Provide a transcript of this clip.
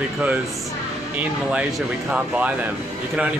Because in Malaysia we can't buy them. You can only